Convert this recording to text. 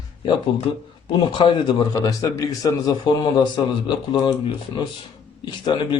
Yapıldı. Bunu kaydedip arkadaşlar, bilgisayarınıza format atsanız bile kullanabiliyorsunuz. İki tane.